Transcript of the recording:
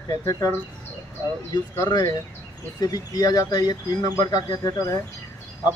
Catheter use कर रहे हैं उससे भी किया जाता है। ये 3 नंबर का कैथेटर है। अब।